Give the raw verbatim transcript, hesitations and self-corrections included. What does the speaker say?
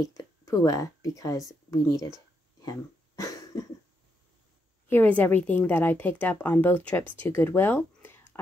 The Pua because we needed him. Here is everything that I picked up on both trips to Goodwill.